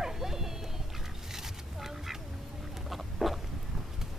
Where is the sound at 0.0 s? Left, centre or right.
Centre.